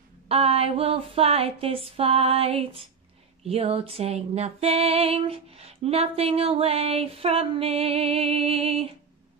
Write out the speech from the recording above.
I will fight this fight. You'll take nothing, nothing away from me.